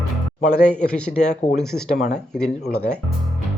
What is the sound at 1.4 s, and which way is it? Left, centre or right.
Speech, left.